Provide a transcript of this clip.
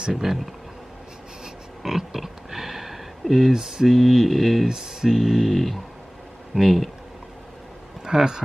7 AC AC นี่ ถ้า